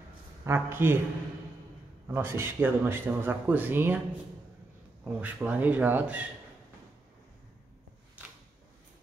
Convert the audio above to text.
Aqui, à nossa esquerda, nós temos a cozinha com os planejados.